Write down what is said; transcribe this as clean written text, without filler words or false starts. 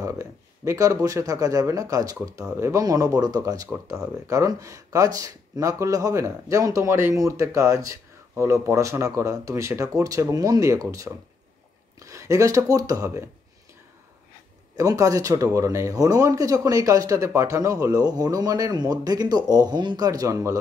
হবে, বেকার বসে থাকা যাবে না, কাজ করতে হবে এবং অনবরত কাজ করতে হবে, কারণ কাজ না করলে হবে না। যেমন তোমার এই মুহূর্তে কাজ হলো পড়াশোনা করা, তুমি সেটা করছো এবং মন দিয়ে করছো, এই কাজটা করতে হবে এবং কাজের ছোট বড় নেই। হনুমানকে যখন এই কাজটাতে পাঠানো হলো, হনুমানের মধ্যে কিন্তু অহংকার জন্মালো।